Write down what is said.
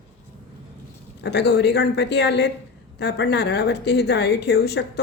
आता गौरी गणपती आलेत तर आपण नारळावरती ही जाळी ठेवू शकतो.